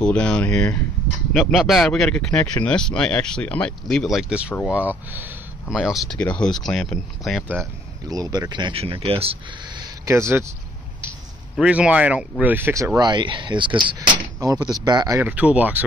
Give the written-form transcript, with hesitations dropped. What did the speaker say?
Cool down here. Nope, not bad. We got a good connection. This might actually, I might leave it like this for a while. I might also to get a hose clamp and clamp that. Get a little better connection, I guess. Because it's the reason why I don't really fix it right is because I want to put this back. I got a toolbox.